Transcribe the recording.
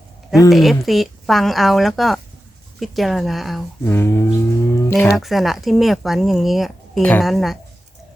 แล้วแต่ FC ฟังเอาแล้วก็พิจารณาเอา อืม ใน ครับ ลักษณะที่แม่ฝันอย่างนี้ยปีนั้นน่ะ